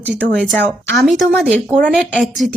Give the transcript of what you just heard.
হয়ে যাও। আমি তোমাদের কোরআনের এক।